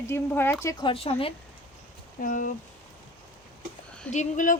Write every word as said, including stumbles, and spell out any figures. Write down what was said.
ডিম ভরাচ্ছে খড় সমেত। তো ডিমগুলো।